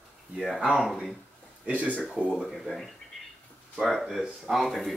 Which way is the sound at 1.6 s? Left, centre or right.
Right.